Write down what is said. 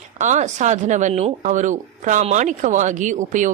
ಆ ಸಾಧನವನ್ನು ಅವರು ಪ್ರಾಮಾಣಿಕವಾಗಿ ಉಪಯೋಗ.